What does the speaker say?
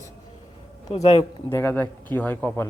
তো যাই হোক, দেখা যাক কী হয় কপালে।